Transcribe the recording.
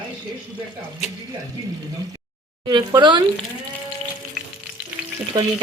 ফোড়ন একটুখানি।